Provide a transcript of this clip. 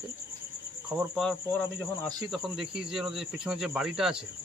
খবর পাওয়ার পর আমি যখন আসি তখন দেখি যে ওনাদের পেছনে যে বাড়িটা আছে।